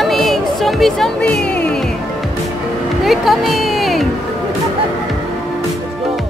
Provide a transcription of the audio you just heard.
Coming! Zombie, zombie! They're coming! Let's go.